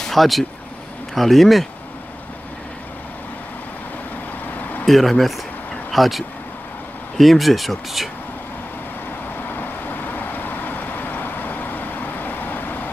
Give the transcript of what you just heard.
Hadži Halime i rahmetli Hadži Himze Soptić.